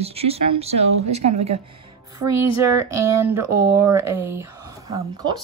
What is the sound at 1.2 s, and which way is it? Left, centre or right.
Speech, right.